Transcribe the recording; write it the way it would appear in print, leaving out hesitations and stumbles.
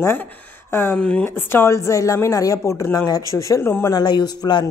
Stalls எல்லாமே நிறையா போட்டிருந்தாங்க. ஆஸ் யூஷுவல் ரொம்ப நல்லா யூஸ்ஃபுல்லாக இருந்துச்சு.